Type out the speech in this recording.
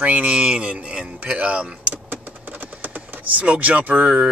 Training and Smokejumper.